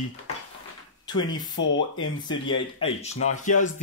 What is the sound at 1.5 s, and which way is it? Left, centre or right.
Speech, left.